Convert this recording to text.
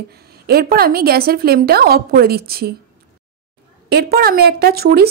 এরপর আমি গ্যাসের ফ্লেমটা অফ করে দিচ্ছি। এরপর আমি একটা ছুরির